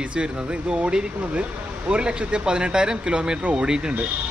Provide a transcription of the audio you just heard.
CC വരുന്നത്. ഇത് ഓടിയിരിക്കുന്നത് 1,18,000 kilometre ഓടിയിട്ടുണ്ട്.